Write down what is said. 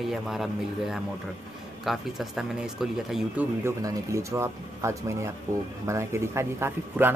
ये हमारा मिल गया है मोटर, काफ़ी सस्ता मैंने इसको लिया था यूट्यूब वीडियो बनाने के लिए, जो आप आज मैंने आपको बना के दिखा दिया। काफ़ी पुराना।